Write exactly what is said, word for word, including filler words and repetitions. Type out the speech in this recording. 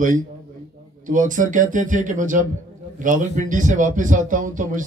भाई तो वो अक्सर कहते थे कि मैं जब रावलपिंडी से वापस आता हूँ तो मुझ।